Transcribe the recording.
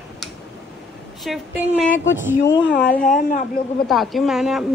Shifting में कुछ यूं हाल है, मैं आप लोगों को बताती हूँ। मैंने।